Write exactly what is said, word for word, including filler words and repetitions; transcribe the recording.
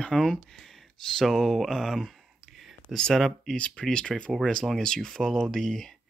Home. So um, the setup is pretty straightforward as long as you follow the